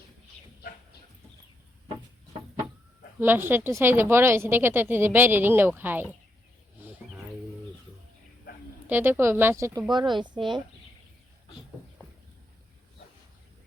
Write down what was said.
মাছটা একটু সাইজে বড় হয়েছে দেখে তাতে যে বাইরে রিংটাও খায়। তাতে দেখো মাছটা একটু বড় হয়েছে।